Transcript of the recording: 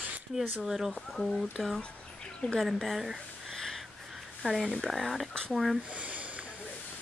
He is a little cold though. We'll get him better. Got antibiotics for him.